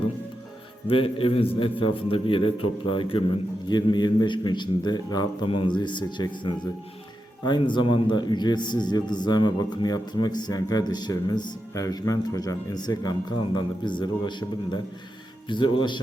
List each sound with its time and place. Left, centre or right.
0.9 s a man's voice: left